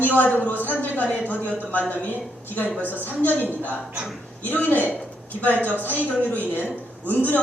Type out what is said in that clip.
장기화 등으로 사람들 간에 더디었던 만남이 기간이 벌써 3년입니다. 이로 인해 비발적 사회격리로 인한 은둔형.